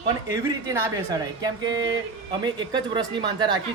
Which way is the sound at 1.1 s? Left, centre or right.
Centre.